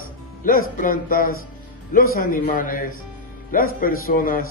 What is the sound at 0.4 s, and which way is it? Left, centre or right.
Music, left.